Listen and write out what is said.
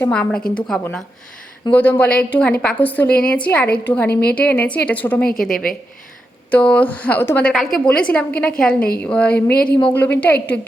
মা আমরা কিন্তু খাবো না। গৌতম বলে একটুখানি পাকস্থলী এনেছি আর একটুখানি মেটে এনেছি, এটা ছোটো মেয়েকে দেবে। তো তোমাদের কালকে বলেছিলাম কিনা খেয়াল নেই, মেয়ের হিমোগ্লোবিনটা একটু একটু।